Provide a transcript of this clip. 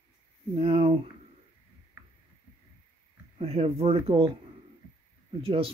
Now I have vertical adjustment.